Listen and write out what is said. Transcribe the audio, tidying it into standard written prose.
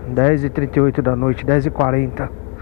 10h38 da noite, 10h40.